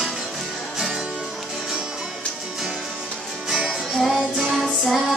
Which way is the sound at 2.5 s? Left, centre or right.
Centre.